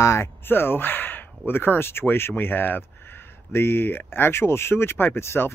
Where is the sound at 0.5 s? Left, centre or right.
Left.